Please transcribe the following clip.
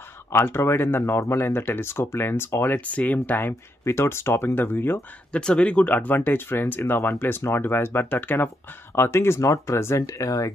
ultra wide and the normal and the telescope lens all at same time without stopping the video. That's a very good advantage, friends, in the OnePlus Nord device, but that kind of thing is not present.